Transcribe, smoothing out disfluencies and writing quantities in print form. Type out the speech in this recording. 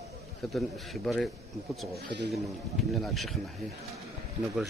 February 26, 2002 lono akishi khana hi inauguration.